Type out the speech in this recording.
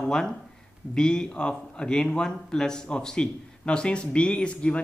1, B of again 1 plus of C. Now since B is given